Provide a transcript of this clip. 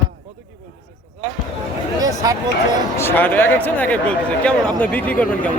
কত কি বলতেছে চাচা? 60 বলছে। 60। এক একজন এক এক বলতেছে। কেমন আপনি বিক্রি করবেন কেমন?